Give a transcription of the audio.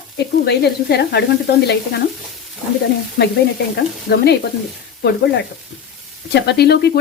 ఎక్కువ వేయలేదు చూసారా, అడుగంటుతోంది లైట్గాను, అందుకని మగ్గిపోయినట్టే ఇంకా గమ్మునే అయిపోతుంది పొడి పొడిలాడుతూ. చపాతీలోకి కూడా.